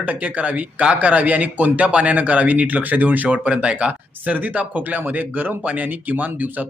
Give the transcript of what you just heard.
टक्के करावी. का करावी आणि कोणत्या पाण्यानं करावी, नीट लक्ष देऊन शेवटपर्यंत ऐका. सर्दी, ताप, खोकल्यामध्ये गरम पाण्याने किमान दिवसात.